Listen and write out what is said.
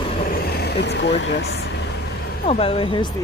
It's gorgeous. Oh, by the way, here's the